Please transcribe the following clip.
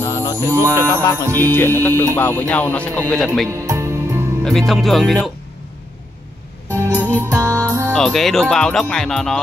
Nó sẽ giúp cho các bác là di chuyển các đường vào với nhau nó sẽ không gây giật mình. Bởi vì thông thường ví dụ ở cái đường vào đốc này là nó.